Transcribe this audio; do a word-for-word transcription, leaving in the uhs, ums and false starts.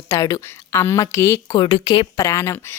తాడు. అమ్మకి కొడుకే ప్రాణం.